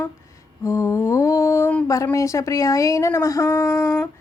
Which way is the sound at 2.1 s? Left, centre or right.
Left.